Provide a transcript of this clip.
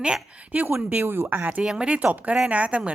เนี้ยที่คุณดิวอยู่อาจจะยังไม่ได้จบก็ได้นะ แต่เหมือน